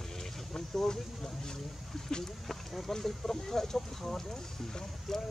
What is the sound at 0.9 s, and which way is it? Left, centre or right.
Speech, centre.